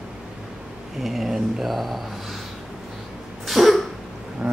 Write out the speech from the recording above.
And